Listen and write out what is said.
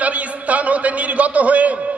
স্থান হতে নির্গত হয়ে।